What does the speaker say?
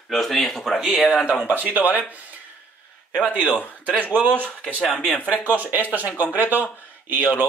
Los tenéis estos por aquí, he adelantado un pasito, ¿vale? He batido 3 huevos que sean bien frescos, estos en concreto, y os lo